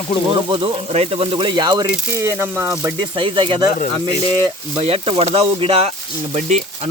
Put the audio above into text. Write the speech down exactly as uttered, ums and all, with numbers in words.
ನೋಡ್ಬೋದು ರೈತ ಬಂಧುಗಳು, ಯಾವ ರೀತಿ ನಮ್ಮ ಬಡ್ಡಿ ಸೈಜ್ ಆಗ್ಯದ, ಆಮೇಲೆ ಬ- ಎಷ್ಟ್ ಒಡ್ದಾವು ಗಿಡ ಮ್, ಬಡ್ಡಿ.